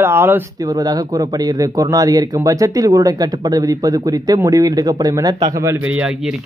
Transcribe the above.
ஆலோசித்து வருவதாக கூறப்படுகிறது. கொரோனா அதிகரிக்கும் பட்சத்தில் ஊரடங்கு கட்டுப்பாடு விதிப்பது குறித்து முடிவு எடுக்கப்படும் என தகவல் வெளியாகி இருக்கிறது.